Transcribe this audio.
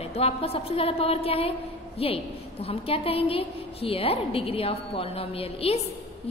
है, तो आपका सबसे ज्यादा पावर क्या है? 8। तो हम क्या कहेंगे? Here degree of polynomial is